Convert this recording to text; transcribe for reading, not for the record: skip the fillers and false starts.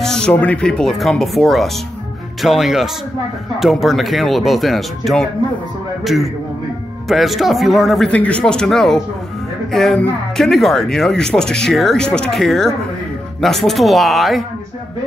So many people have come before us telling us, don't burn the candle at both ends. Don't do bad stuff. You learn everything you're supposed to know in kindergarten. You know, you're supposed to share, you're supposed to care, not supposed to lie.